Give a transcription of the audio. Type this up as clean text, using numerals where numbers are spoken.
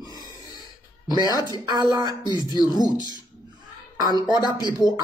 Miyetti Allah is the root and other people.